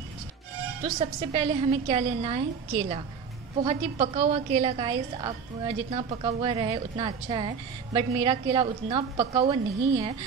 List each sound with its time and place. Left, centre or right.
0.8 s speech: centre